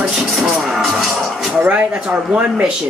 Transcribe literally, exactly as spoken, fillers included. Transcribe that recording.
On. Alright, that's our one mission.